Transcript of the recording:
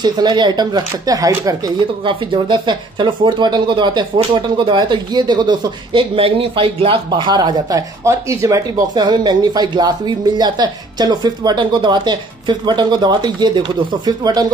Stationery item रख सकते हैं हाइड करके। ये तो काफी जबरदस्त है। चलो फोर्थ बटन को दबाते हैं। फोर्थ बटन को दबाए तो ये देखो दोस्तों एक मैग्नीफाई ग्लास बाहर आ जाता है और इस ज्योमेट्री बॉक्स में हमें मैग्नीफाई ग्लास भी मिल जाता है। चलो फिफ्थ बटन को दबाते हैं। फिफ्थ बटन को दबाते हैं, ये देखो दोस्तों फिफ्थ बटन को।